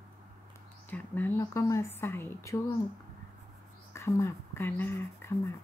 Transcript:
จากนั้นเราก็มาใส่ช่วง ขมับกันนะคะขมับ